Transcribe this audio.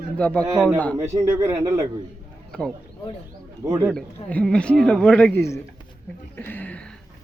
কিন্তু আব্বা খাও না। মেশিন ডেকের হ্যান্ডেলটা কই? খাও। বোর্ডে। বোর্ডে, মেশিন বোর্ডে কি?